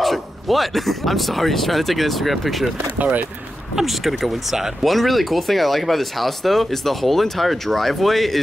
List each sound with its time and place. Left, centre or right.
0.0 s speech: centre
3.0 s speech: right
3.7 s speech: centre